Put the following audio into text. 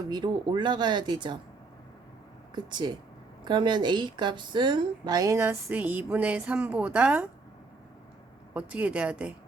위로 올라가야 되죠. 그치? 그러면 a 값은 마이너스 2분의 3보다 어떻게 돼야 돼?